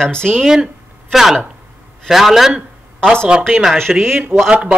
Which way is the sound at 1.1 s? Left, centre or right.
Centre.